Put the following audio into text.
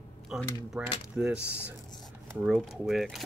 Unwrap this real quick.